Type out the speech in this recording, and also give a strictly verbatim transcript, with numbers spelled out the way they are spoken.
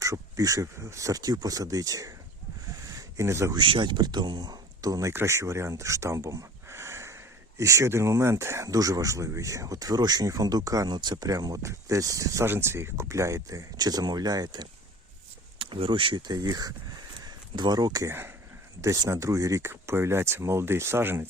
Щоб більше сортів посадити і не загущать при тому, то найкращий варіант штамбом. І ще один момент дуже важливий. От вирощування фундука, ну це прямо от десь саджанці купляєте чи замовляєте, вирощуєте їх два роки, десь на другий рік появляється молодий саджанець.